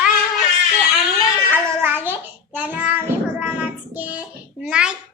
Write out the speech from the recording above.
আজকে এমনি ভালো লাগে কেন আমি হলাম আজকে নাইট।